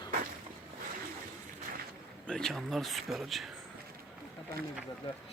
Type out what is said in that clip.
Mekanlar süper hacı. Hakikaten ne güzel.